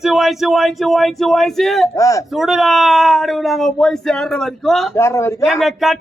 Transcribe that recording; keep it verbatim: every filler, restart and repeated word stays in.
வாய்ச்சி வாய்ச்சி வாய்ச்சி வாய்ச்சி ஆ. சுடுகாடு நாங்க போய் சேர்ற வரைக்கும் சேர்ற வரைக்கும் எங்க.